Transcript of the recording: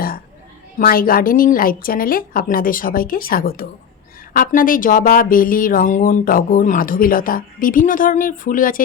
মাই gardening live চ্যানেলে আপনাদের সবাইকে স্বাগত। আপনাদের জবা, বেলি, রঙ্গন, টগর, মাধবীলতা বিভিন্ন ধরনের ফুল গাছের।